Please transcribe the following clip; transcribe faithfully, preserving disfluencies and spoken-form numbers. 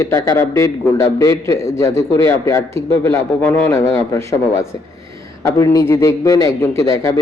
টাকার update, gold update, যাতে করে আপনি আর্থিকভাবে লাভবান হন এবং আপনার স্বভাব আছে। আপনি নিজে দেখবেন, একজনকে দেখাবেন।